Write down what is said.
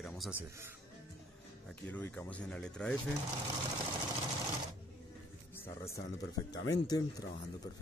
Queramos hacer. Aquí lo ubicamos en la letra F. Está arrastrando perfectamente, trabajando perfectamente.